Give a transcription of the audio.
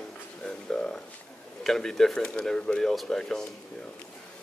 And kind of be different than everybody else back home, you know.